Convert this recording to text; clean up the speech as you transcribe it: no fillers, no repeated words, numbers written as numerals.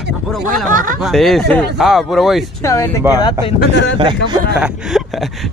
Puro güey la Sí, sí. Ah, puro güey. A ver, te quedaste y no te cámara.